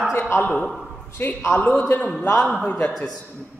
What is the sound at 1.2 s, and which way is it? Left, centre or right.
A man's voice, left.